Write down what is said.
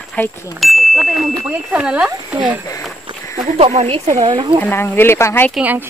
Hiking. Kato imong gipang-eksa na lang. Naguba man ni isa na lang. Kanang dili pang hiking ang.